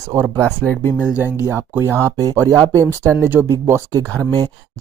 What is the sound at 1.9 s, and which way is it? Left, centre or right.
Speech, right.